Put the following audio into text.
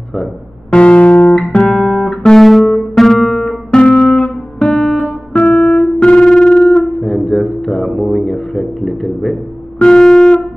Sorry. So I'm just moving a fret little bit.